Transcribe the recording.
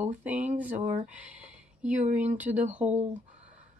things, or you're into the whole